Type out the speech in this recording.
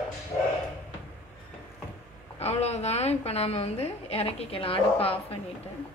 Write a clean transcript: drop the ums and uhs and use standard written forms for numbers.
அவ்வளோதான். இப்போ நாம் வந்து இறக்கிக்கலாம், அடுப்பை ஆஃப் பண்ணிவிட்டு.